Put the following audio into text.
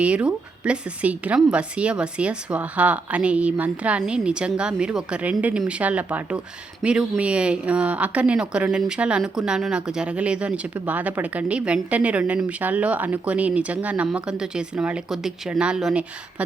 పేరు ప్లస్ శీఘ్రం వసియ వసియ స్వాహ అనే ఈ మంత్రాన్ని నిజంగా మీరు ఒక 2 నిమిషాల పాటు మీరు మీ అక్క నేను ఒక 2 నిమిషాలు అనుకున్నాను నాకు జరగలేదు అని చెప్పి బాధపడకండి. వెంటనే 2 నిమిషాల్లో అనుకొని నిజంగా నమ్మకంతో చేసిన వాళ్ళకి కొద్ది క్షణాల్లోనే.